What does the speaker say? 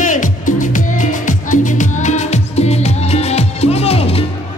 Antes alguien más te la. ¡Vamos!